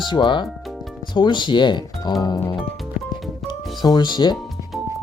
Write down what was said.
서울시의